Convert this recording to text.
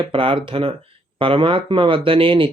ప్రార్థన. పరమాత్మ వద్దనే.